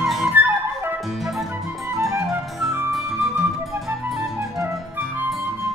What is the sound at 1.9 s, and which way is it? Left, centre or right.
Music, right.